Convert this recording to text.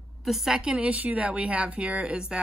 The second issue that we have here is that